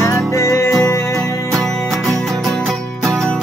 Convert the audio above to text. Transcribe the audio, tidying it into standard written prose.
Day.